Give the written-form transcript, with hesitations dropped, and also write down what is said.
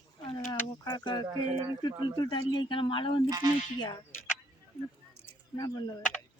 அதை இழுத்து இழுத்து விட்டு அள்ளி வைக்கலாம். மழை வந்துட்டுன்னு வச்சுக்க, என்ன பண்ணுவேன்?